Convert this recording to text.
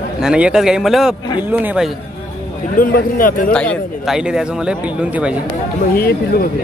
नाही नाही, एकच घ्याय मला, पिल्लू नाही पाहिजे. पिल्लून बकरी नाही आपल्या. ताईले ताईले द्यायचं मला, पिल्लून ते पाहिजे. मग ही पिल्लू बकरी.